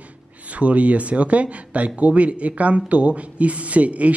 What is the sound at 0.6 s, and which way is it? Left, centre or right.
Speech, right.